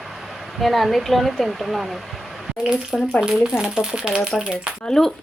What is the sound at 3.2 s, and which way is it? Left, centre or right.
Speech, centre.